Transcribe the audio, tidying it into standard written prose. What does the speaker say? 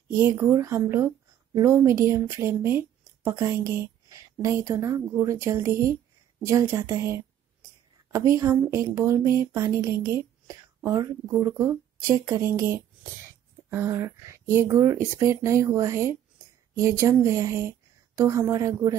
ये गुड़ हम लोग लो मीडियम फ्लेम में पकाएंगे, नहीं तो ना गुड़ जल्दी ही जल जाता है। अभी हम एक बाउल में पानी लेंगे और गुड़ को चेक करेंगे। और ये गुड़ स्प्रेड नहीं हुआ है, ये जम गया है, तो हमारा गुड़।